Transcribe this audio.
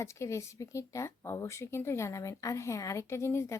আজকের রেসিপিটা অবশ্যই কিন্তু জানাবেন। আর হ্যাঁ, আরেকটা জিনিস।